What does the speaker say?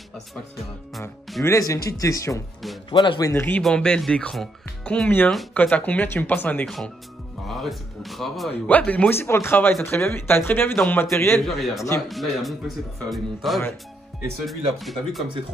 Ah, c'est pas le Sirac. Ouais. Younes, j'ai une petite question. Ouais. Toi, là, je vois une ribambelle d'écran. Combien, quand t'as combien, tu me passes un écran? Bah, arrête, c'est pour le travail. Ouais, mais moi aussi pour le travail, t'as très bien vu dans mon matériel. Déjà, regarde, là, il y a mon PC pour faire les montages. Ouais. Et celui-là, parce que t'as vu comme c'est trop.